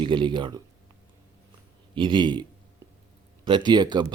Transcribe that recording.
చేయగలిగాడు. ఇది ప్రతి ఒక్క.